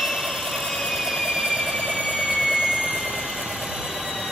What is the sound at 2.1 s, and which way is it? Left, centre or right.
Vehicle, centre.